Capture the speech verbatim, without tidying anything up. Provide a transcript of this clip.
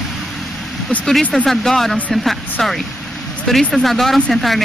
Os turistas adoram sentar, sorry. Os turistas adoram sentar.